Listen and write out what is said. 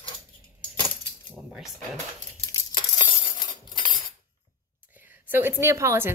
One more spoon. So it's Neapolitan.